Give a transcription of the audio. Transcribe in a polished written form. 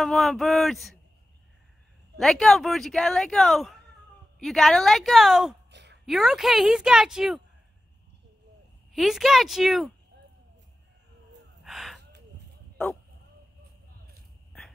Come on, Boots. Let go, Boots. You gotta let go. You gotta let go. You're okay. He's got you. He's got you. Oh.